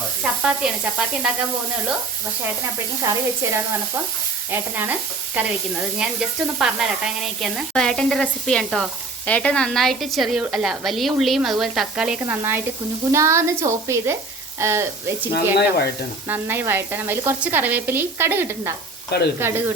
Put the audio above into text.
ചപ്പാത്തിയാണ്, ചപ്പാത്തി ഉണ്ടാക്കാൻ പോകുന്നേ ഉള്ളൂ. പക്ഷേ ഏട്ടൻ അപ്പോഴേക്കും കറി വെച്ച് തരാമെന്ന് പറഞ്ഞപ്പോൾ ഏട്ടനാണ് കറി വെക്കുന്നത്. ഞാൻ ജസ്റ്റ് ഒന്ന് പറഞ്ഞുതരാം കേട്ടോ എങ്ങനെയൊക്കെയാന്ന്. അപ്പോൾ ഏട്ടന്റെ റെസിപ്പിയാണ് കേട്ടോ. ഏട്ടൻ നന്നായിട്ട് ചെറിയ അല്ല വലിയ ഉള്ളിയും അതുപോലെ തക്കാളിയൊക്കെ നന്നായിട്ട് കുനുകുനാന്ന് ചോപ്പ് ചെയ്ത് വെച്ചിരിക്കുകയാണ്. നന്നായി വഴറ്റണം. നന്നായി വഴറ്റണം. അതിൽ കുറച്ച് കറിവേപ്പിലയും കടുക് ഇട്ടിട്ടുണ്ടോ? കടുക്. കടുക്.